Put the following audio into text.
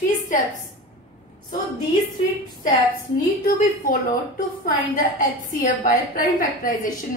Three steps. So these three steps need to be followed to find the HCF by prime factorization.